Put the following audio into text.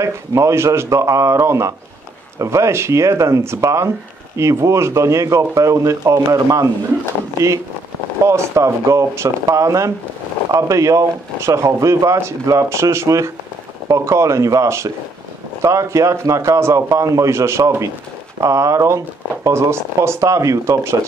Rzekł Mojżesz do Aarona: weź jeden dzban i włóż do niego pełny omer manny i postaw go przed Panem, aby ją przechowywać dla przyszłych pokoleń waszych. Tak jak nakazał Pan Mojżeszowi. Aaron postawił to przed